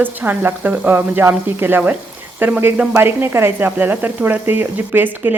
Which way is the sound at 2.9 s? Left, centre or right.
Right.